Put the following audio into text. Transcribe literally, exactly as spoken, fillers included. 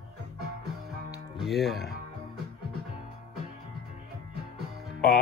Yeah.